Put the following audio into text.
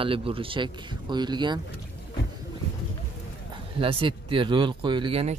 Malibu richak qo'yilgan. Lacetti rul qo'yilgan.